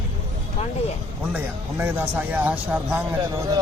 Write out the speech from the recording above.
Kondaiah. Kondaiah దాసాయ శార్ధాంగ.